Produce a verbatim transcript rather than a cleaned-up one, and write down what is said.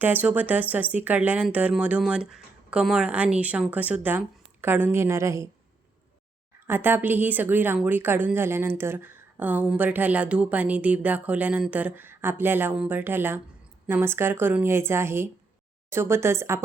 त्यासोबतच स्वस्तिक काढल्यानंतर मधोमध कमळ आणि शंखसुद्धा काढून घेणार आहे. आता आपली ही सगळी रांगोळी काढून झाल्यानंतर उंबरठ्याला धूप आणि दीप दाखवल्यानंतर आपल्याला उंबरठ्याला नमस्कार करून घ्यायचा आहे. सोबतच आपण.